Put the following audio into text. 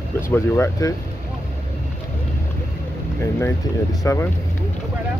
Which was erected in 1987.